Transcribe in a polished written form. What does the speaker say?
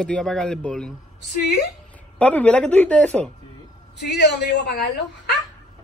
Te iba a pagar el bowling. ¿Sí? Papi, ¿verdad que tú dijiste eso? Sí, ¿de dónde yo voy a pagarlo? ¡Ja!